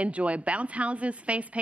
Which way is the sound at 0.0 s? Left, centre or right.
Right.